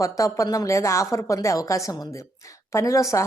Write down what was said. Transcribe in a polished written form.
కొత్త ఒప్పందం లేదా ఆఫర్ పొందే అవకాశం ఉంది. పనిలో.